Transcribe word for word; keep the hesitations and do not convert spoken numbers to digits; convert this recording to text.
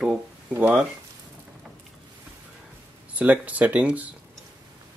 Top bar, select settings.